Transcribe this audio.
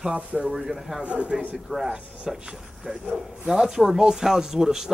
Top there where you're going to have your basic grass section. Okay. Now that's where most houses would have started.